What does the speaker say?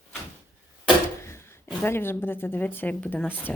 І далі вже будете дивитися, як буде на стяжці.